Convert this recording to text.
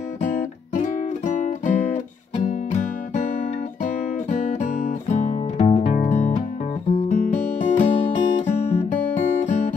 (no speech)